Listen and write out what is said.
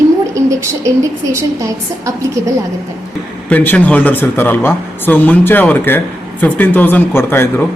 Inward indexation tax applicable ಆಗುತ್ತೆ. Pension holders ಇರ್ತಾರಲ್ವಾ, so ಮುಂಚೆ ಅವ್ರಿಗೆ 15,000 ಕೊಡ್ತಾ ಇದ್ರು.